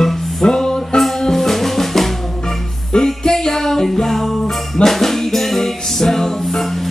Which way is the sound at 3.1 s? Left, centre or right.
Centre.